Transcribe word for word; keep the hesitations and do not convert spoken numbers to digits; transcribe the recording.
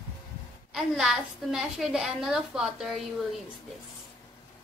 And last, to measure the M L of water, you will use this.